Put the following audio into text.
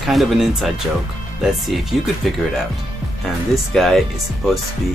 Kind of an inside joke. Let's see if you could figure it out. And this guy is supposed to be